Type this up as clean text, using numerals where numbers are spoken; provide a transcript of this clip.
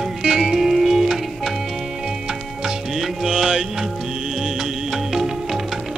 亲爱的。